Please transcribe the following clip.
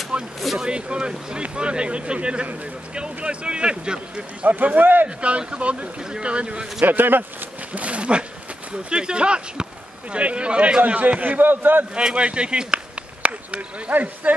Get organised early then. Up and win! Going, come on, let's keep it going. Yeah, Damon. Touch! Well done, Jakey, well done. Hey, wait, Jakey. Hey, stay.